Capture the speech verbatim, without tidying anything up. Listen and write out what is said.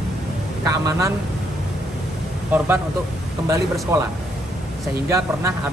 Keamanan korban untuk kembali bersekolah, sehingga pernah.